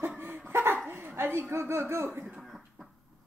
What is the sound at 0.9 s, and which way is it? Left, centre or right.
Speech, right.